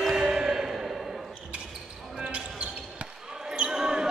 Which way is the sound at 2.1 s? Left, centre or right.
Right.